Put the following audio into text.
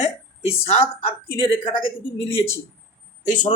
এই 7 আর 3-এর রেখাটাকে কিন্তু মিলিয়েছি। এই সরল।